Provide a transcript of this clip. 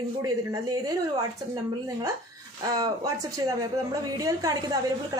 Include ചെയ്തിട്ടുണ്ട്. അതിൽ ഏതെങ്കിലും ഒരു വാട്സപ്പ് നമ്പറിൽ നിങ്ങൾ വാട്സപ്പ് ചെയ്താൽ മതി. അപ്പോൾ നമ്മൾ വീഡിയോയിൽ കാണിക്കുന്ന അവൈലബിൾ.